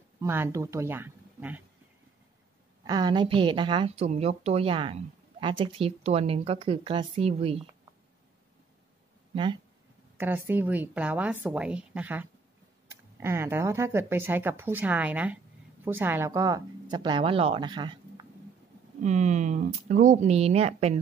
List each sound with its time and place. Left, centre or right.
0.2 s speech: centre
2.8 s a woman's voice: centre
9.3 s speech: right
10.1 s speech: centre
19.0 s a woman's voice: right